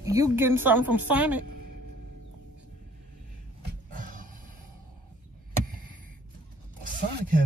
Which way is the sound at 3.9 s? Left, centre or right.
Right.